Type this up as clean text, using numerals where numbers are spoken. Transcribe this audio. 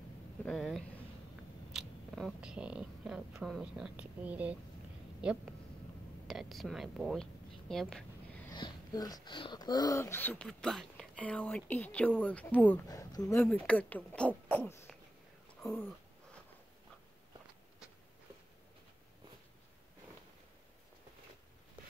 Man. Okay, I promise not to eat it. Yep, that's my boy. Yep. I'm super fat and I want to eat so much food. Let me get some popcorn.